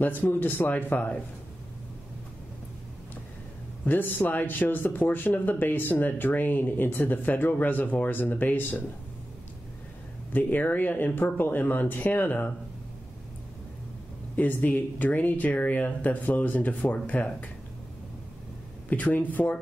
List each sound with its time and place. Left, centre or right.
0.0 s speech: left
3.8 s speech: left
10.3 s speech: left
14.3 s speech: left
18.9 s speech: left